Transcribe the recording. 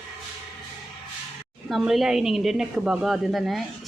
നമ്മൾ ലൈനിങ്ങിന്റെ നെക്ക് ഭാഗം ആദ്യം തന്നെ